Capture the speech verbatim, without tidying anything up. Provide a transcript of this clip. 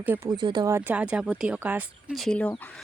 পুজো দেওয়া যা যাবতীয় কাজ ছিল।